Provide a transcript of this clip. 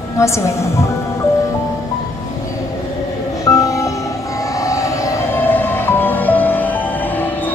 愛是永恆。